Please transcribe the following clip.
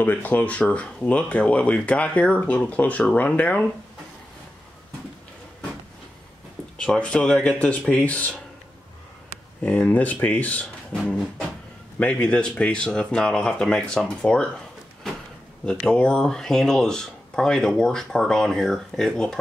Little bit closer look at what we've got here, a little closer rundown. So I've still got to get this piece and this piece and maybe this piece. If not, I'll have to make something for it. The door handle is probably the worst part on here. It will